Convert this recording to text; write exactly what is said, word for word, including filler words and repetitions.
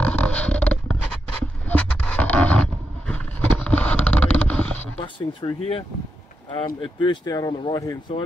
Busting through here, um, it burst out on the right hand side.